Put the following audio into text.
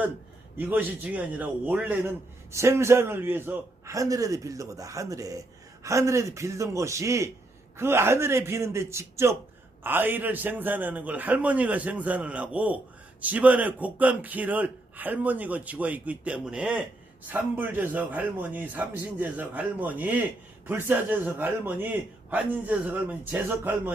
이것이 중요한 아니라 원래는 생산을 위해서 하늘에 빌던 거다. 하늘에 빌던 것이 그 하늘에 비는데 직접 아이를 생산하는 걸 할머니가 생산을 하고 집안의 곶감 피를 할머니가 쥐고 있기 때문에 삼불제석 할머니, 삼신제석 할머니, 불사제석 할머니, 환인제석 할머니, 제석 할머니.